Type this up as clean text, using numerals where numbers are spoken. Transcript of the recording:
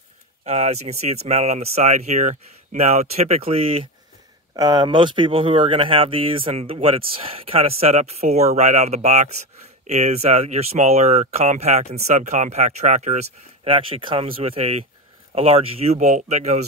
As you can see, it's mounted on the side here. Now, typically, most people who are going to have these and what it's kind of set up for right out of the box is your smaller compact and subcompact tractors. It actually comes with a large U-bolt that goes